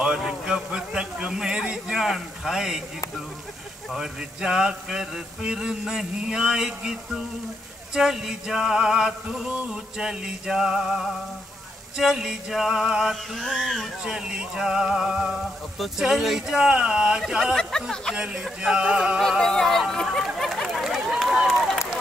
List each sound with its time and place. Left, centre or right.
0.0 s a man's voice: centre
3.9 s mantra: centre
14.0 s mantra: centre
17.6 s speech: centre
18.1 s mantra: centre
19.4 s speech: centre
20.3 s a sound: centre